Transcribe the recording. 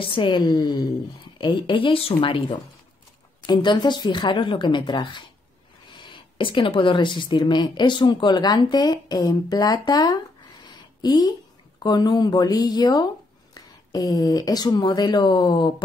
Es ella y su marido. Entonces, fijaros lo que me traje. Es que no puedo resistirme. Es un colgante en plata y con un bolillo. Es un modelo.